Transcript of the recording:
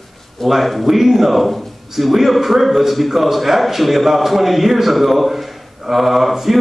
like we know. See, we are privileged because actually about 20 years ago, a few